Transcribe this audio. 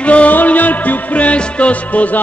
Voglio al più presto sposare.